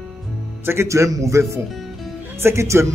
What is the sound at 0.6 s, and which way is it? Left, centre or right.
Speech, right.